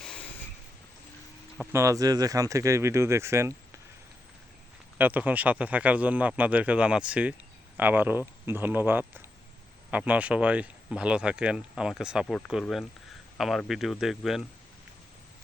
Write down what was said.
আপনারা যে যেখান থেকে এই ভিডিও দেখছেন, এতক্ষণ সাথে থাকার জন্য আপনাদেরকে জানাচ্ছি আবারও ধন্যবাদ। আপনারা সবাই ভালো থাকেন, আমাকে সাপোর্ট করবেন, আমার ভিডিও দেখবেন।